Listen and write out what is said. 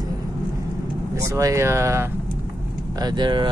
That's why they're